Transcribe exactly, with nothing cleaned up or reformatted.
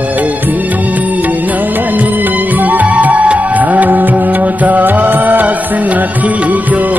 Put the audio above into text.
ڏينهن وڃي، گهڻو اداس نه ٿيجو.